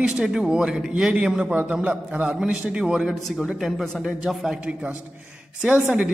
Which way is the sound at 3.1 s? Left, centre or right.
Centre.